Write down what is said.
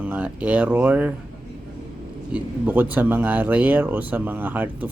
Mga error, bukod sa mga rare o sa mga hard to